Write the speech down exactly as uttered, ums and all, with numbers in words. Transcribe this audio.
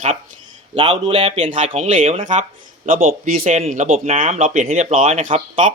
ครับ เราดูแลเปลี่ยนถ่ายของเหลวนะครับ ระบบดีเซลระบบน้ำเราเปลี่ยนให้เรียบร้อยนะครับก๊อก